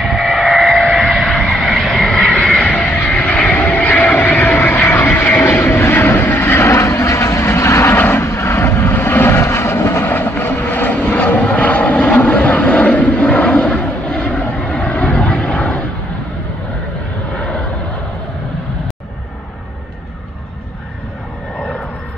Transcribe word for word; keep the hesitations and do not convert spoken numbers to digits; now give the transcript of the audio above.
(no speech)